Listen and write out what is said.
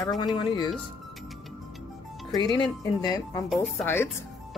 Whatever one you want to use. Creating an indent on both sides.